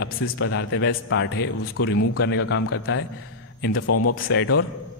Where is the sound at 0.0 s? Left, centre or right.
Left.